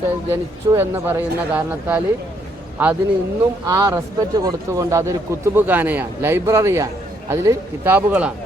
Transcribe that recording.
ജനിച്ചു എന്ന് പറയുന്ന കാരണത്താൽ അതിന് ഇന്നും ആ റെസ്പെക്റ്റ് കൊടുത്തുകൊണ്ട് അതൊരു കുത്തുബ് ഖാനയാണ്, ലൈബ്രറിയാണ്, അതിൽ കിതാബുകളാണ്.